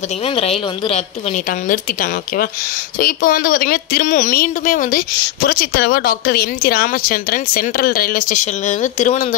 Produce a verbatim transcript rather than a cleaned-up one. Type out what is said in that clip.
பார்த்திங்கன்னா இந்த ரயில் வந்து ரத்து பண்ணிட்டாங்க, நிறுத்திட்டாங்க. ஓகேவா? ஸோ இப்போ வந்து பார்த்திங்கன்னா திரும்பவும் மீண்டுமே வந்து புரட்சித் தலைவர் doctor M G Ramachandran central railway ஸ்டேஷன்லேருந்து திருவனந்த.